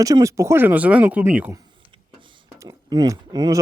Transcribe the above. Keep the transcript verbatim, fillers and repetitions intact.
Чимось похоже на зелену клубніку. М, Воно.